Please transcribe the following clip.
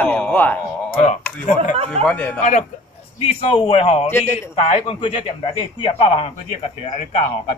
哦，随翻脸啦。啊，就你所有的吼，你共彼款果子店内底几啊百万项果子，共摕来按呢教吼，共。